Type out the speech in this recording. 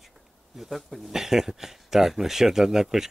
Я так понимаю? Так, насчет одна кучка.